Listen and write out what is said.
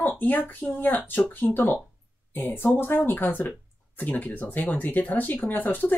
医薬品や食品との相互作用に関する次の記述の整合について正しい組み合わせを一つ。